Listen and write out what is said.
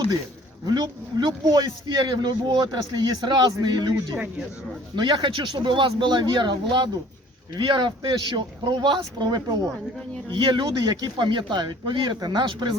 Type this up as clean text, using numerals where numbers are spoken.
В любой сфере, в любой отрасли есть разные люди. Но я хочу, чтобы у вас была вера в владу, віра в те, що про вас, про ВПО, є люди, які пам'ятають. Повірте, наш президент.